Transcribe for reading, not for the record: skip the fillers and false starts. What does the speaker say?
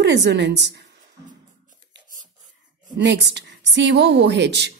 Resonance. Next, COOH.